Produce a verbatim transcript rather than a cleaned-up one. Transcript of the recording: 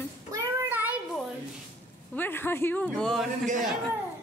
Where were I born? Where are you born? In Gaya.